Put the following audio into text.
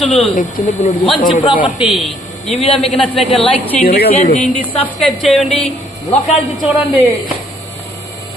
మంచి ప్రాపర్టీ. ఈ వీడియో మీకు నచ్చినట్లయితే లైక్ చేయండి, షేర్ చేయండి, సబ్స్క్రైబ్ చేయండి, లొకాలిటీ చూడండి.